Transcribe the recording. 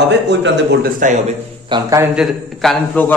হবে, ওই প্রান্তে ভোল্টেজ তাই হবে, কারণ কারেন্ট ফ্লো।